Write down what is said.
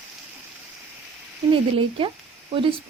ഇനി ഇതിലേക്ക് ഒരു